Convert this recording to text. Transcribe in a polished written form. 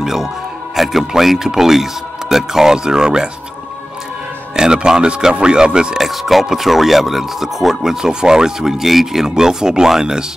Mill had complained to police that caused their arrest. And upon discovery of this exculpatory evidence, the court went so far as to engage in willful blindness.